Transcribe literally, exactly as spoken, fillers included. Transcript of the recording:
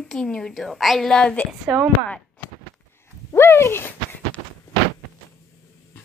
Noodle. I love it so much. Woo!